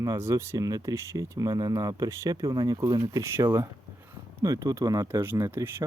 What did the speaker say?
Вона зовсім не тріщить. У мене на прищепі вона ніколи не тріщала. Ну і тут вона теж не тріщала.